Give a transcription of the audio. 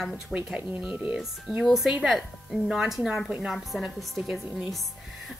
Which week at uni it is. You will see that 99.9% of the stickers in this